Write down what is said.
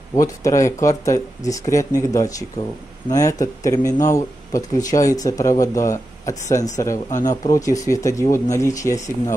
Вот вторая карта дискретных датчиков. На этот терминал подключаются провода от сенсоров, а напротив светодиод наличия сигнала.